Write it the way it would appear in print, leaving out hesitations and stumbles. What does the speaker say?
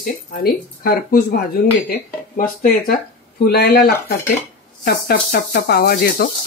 आणि खरपूस भाजून घेते. मस्त याचा फुलायला लागतात ते, टप टप टप टप आवाज येतो.